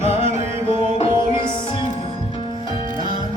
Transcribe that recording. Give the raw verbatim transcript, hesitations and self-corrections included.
만을 보고 있으면 난.